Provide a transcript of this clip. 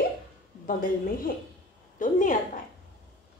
बगल में है, तो नियर बाय।